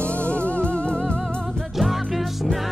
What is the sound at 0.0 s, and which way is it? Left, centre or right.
Music, left.